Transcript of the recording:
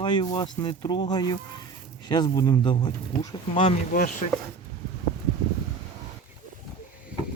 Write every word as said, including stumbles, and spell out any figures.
Вас не трогаю. Сейчас будем давать кушать маме вашей.